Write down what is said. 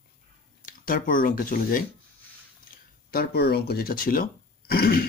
তারপরের অঙ্কে চলে যাই। তারপরের অঙ্ক যেটা ছিল,